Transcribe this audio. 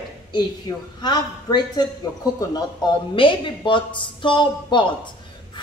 If you have grated your coconut or maybe bought store-bought.